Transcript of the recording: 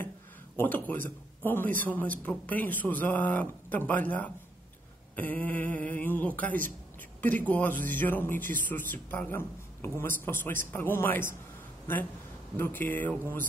Outra coisa, homens são mais propensos a trabalhar em locais perigosos e geralmente isso se paga, em algumas situações se pagam mais, né, do que alguns.